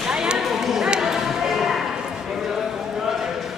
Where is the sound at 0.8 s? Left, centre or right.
Centre.